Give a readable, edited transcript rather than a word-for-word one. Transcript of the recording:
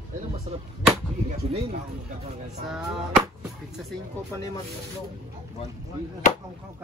Ano masarap? Lechonin. Sa pizza 5 pa ni Mag.